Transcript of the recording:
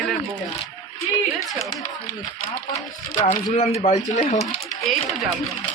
ছেলের বউ, বুঝেছো? তো আমি শুনলাম যে বাড়ি চলে যাবো। এই তো যাবো।